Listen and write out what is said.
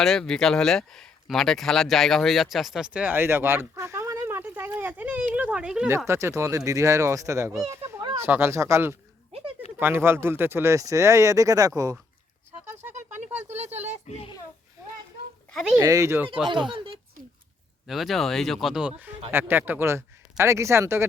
আরে বিকাল হলে মাঠে খেলার জায়গা হয়ে যাচ্ছে আস্তে আস্তে। এই দেখো, আর ফাঁকা মানে মাঠের জায়গা হয়ে যাচ্ছে না, এইগুলো ধর, এইগুলো ধর। দেখতে পাচ্ছ তোমাদের দিদিভাইয়ের অবস্থা দেখো, সকাল সকাল পানি ফল তুলতে চলে এসছে। এই এদিকে দেখো, সকাল সকাল পানি ফল তুলে চলে এসেছি, দেখো না, পুরো একদম এই যে কত ফল দেখছি। দেখেছো, এই যে কত একটা একটা করে। আরে কিষান, তোকে।